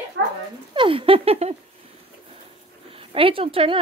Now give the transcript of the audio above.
Rachel, turn around.